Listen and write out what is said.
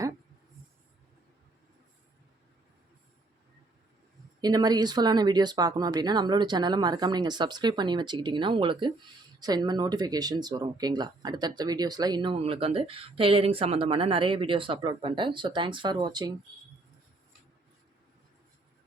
இந்த மாதிரி யூஸ்ஃபுல்லான வீடியோஸ் பார்க்கணும் அப்படின்னா நம்மளோட சேனலை மறக்காமல் நீங்கள் சப்ஸ்கிரைப் பண்ணி வச்சுக்கிட்டிங்கன்னா உங்களுக்கு ஸோ இந்த மாதிரி நோட்டிஃபிகேஷன்ஸ் வரும், ஓகேங்களா? அடுத்தடுத்த வீடியோஸில் இன்னும் உங்களுக்கு வந்து டெய்லரிங் சம்மந்தமான நிறைய வீடியோஸ் அப்லோட் பண்ணுறேன். So thanks for வாட்சிங்.